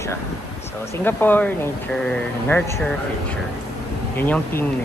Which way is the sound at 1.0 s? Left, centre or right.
Centre.